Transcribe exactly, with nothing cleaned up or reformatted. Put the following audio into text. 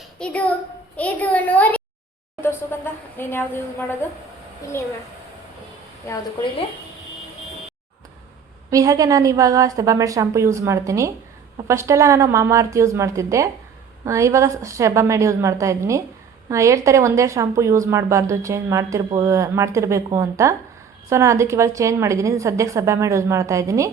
ಇದು ಇದು ನೋಡಿ. ತೋರ್ಸು ಕಂದ, ನೀನು ಯಾವ್ದು ಯೂಸ್ ಮಾಡೋದು? ಇಲ್ಲಿ. ಯಾವುದು ಕುಡಿಲಿ? ವಿಹಾಗೆ ನಾನು ಇವಾಗ ಸೆಬಾಮೆಡ್ ಶಾಂಪು ಯೂಸ್ ಮಾಡ್ತೀನಿ. ಫಸ್ಟೆಲ್ಲ ನಾನು ಮಾಮಾ ಅರ್ತ್ ಯೂಸ್ ಮಾಡ್ತಿದ್ದೆ. ಆ, ಇವಾಗ ಸೆಬಾಮೆಡ್ ಯೂಸ್ ಮಾಡ್ತಾ ಇದ್ದೀನಿ. ಹೇಳ್ತಾರೆ ಒಂದೇ ಶಾಂಪು ಯೂಸ್ ಮಾಡಬಾರ್ದು, ಚೇಂಜ್ ಮಾಡ್ತಿರ್ಬೋ ಮಾಡ್ತಿರಬೇಕು ಅಂತ. ಸೊ ನಾನು ಅದಕ್ಕೆ ಇವಾಗ ಚೇಂಜ್ ಮಾಡಿದ್ದೀನಿ. ಸದ್ಯಕ್ಕೆ ಸೆಬಾಮೆಡ್ ಯೂಸ್ ಮಾಡ್ತಾ ಇದ್ದೀನಿ.